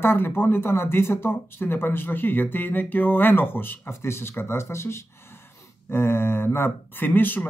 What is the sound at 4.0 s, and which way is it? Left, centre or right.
Speech, left.